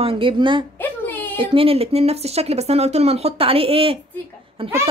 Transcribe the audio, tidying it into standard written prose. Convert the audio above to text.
جبنا اتنين، الاتنين نفس الشكل، بس أنا قلت لهم هنحط عليه إيه؟ sticker. هنحط.